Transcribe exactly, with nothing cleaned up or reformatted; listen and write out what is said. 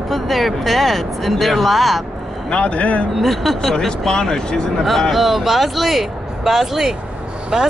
Put their pets in their Yeah. lap. Not him. So he's punished. He's in the back. Uh-oh, Bosley, Bosley.